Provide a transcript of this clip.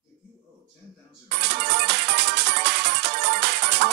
If you owe 10,000.